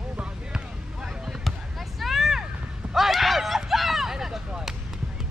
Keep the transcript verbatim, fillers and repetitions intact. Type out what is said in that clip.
Nice serve! All right, Yeah, let's go! And it's a try.